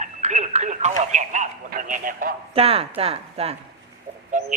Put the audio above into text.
คือเขาว่าแทกหน้าคนนั่นไงแม่พ้อง จ้าจ้าจ้า ไป